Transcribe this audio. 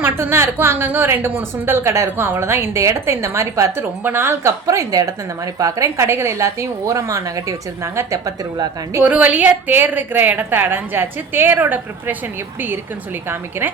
மட்டும்தான் இருக்கும். அங்கங்கே ஒரு 2-3 சுண்டல் கடை இருக்கும், அவ்வளோதான். இந்த இடத்த இந்த மாதிரி பார்த்து ரொம்ப நாளுக்கு அப்புறம் இந்த இடத்த இந்த மாதிரி பார்க்குறேன். கடைகள் எல்லாத்தையும் ஓரமாக நகட்டி வச்சிருந்தாங்க தெப்ப திருவிழாக்காண்டி. ஒரு வழியாக தேர் இருக்கிற இடத்த அடைஞ்சாச்சு. தேரோட ப்ரிப்ரேஷன் எப்படி இருக்குன்னு சொல்லி காமிக்கிறேன்.